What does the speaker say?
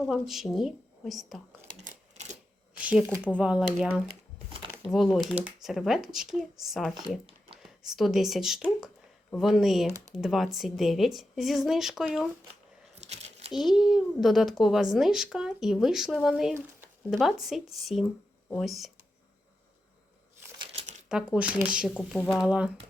Вам чи ні? Ось так. Ще купувала я вологі серветочки Сафі. 110 штук, вони 29 зі знижкою. І додаткова знижка, і вийшли вони 27. Ось. Також я ще купувала.